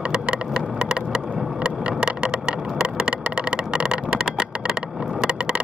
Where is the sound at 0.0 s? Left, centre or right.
Right.